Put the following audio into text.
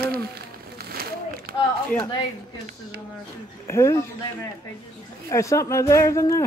Uncle Dave kisses on there too. Who? Uncle David had pages. There's something of theirs in there?